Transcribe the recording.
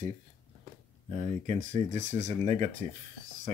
You can see this is a negative.